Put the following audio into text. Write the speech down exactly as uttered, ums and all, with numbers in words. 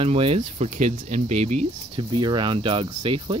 Ways for kids and babies to be around dogs safely.